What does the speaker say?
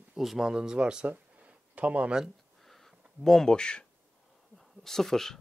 Uzmanlığınız varsa tamamen bomboş. Sıfır.